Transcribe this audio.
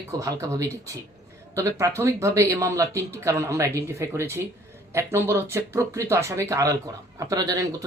খুব হালকাভাবেই দেখছি। তবে প্রাথমিকভাবে এ মামলার তিনটি কারণ আমরা আইডেন্টিফাই করেছি। এক নম্বর হচ্ছে প্রকৃত আসামিকে আড়াল করা। আপনারা জানেন গত